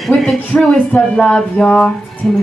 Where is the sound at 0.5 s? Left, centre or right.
Left.